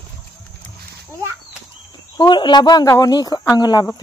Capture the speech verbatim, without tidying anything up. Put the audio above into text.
लाबो आं गावनि आङो लाबो।